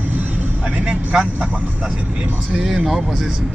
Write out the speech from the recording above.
A mí me encanta cuando está así el clima. Sí, no, pues sí.